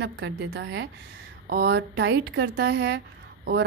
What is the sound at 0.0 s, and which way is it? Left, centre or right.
Speech, right.